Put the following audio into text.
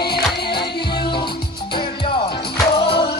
There you are.